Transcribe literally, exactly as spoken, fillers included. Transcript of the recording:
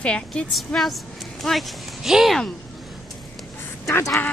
Fact, it smells like ham. Da da.